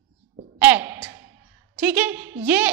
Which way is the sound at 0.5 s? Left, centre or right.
Centre.